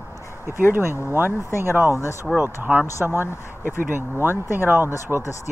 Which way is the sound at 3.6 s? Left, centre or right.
Right.